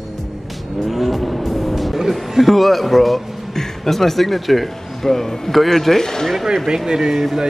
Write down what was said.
What, bro? That's my signature. Bro. Go your J? You're gonna call your bank later and you'll be like,